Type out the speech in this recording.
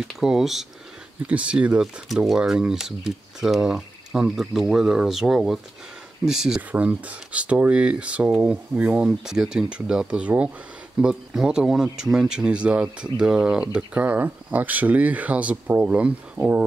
Because you can see that the wiring is a bit under the weather as well, but this is a different story, so we won't get into that as well. But what I wanted to mention is that the car actually has a problem, or